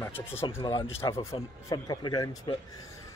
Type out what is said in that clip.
Matchups or something like that, and just have a fun couple of games. But